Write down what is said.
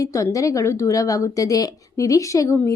ತೊಂದರೆಗಳು ದೂರವಾಗುತ್ತದೆ. ನಿರೀಕ್ಷೆಗೂ.